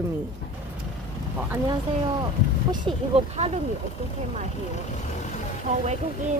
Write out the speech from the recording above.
안녕하세요. 혹시 이거 발음이 어떻게 말해요? 저 외국인.